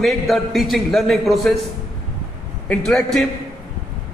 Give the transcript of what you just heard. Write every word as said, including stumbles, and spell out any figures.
Make the teaching learning process interactive.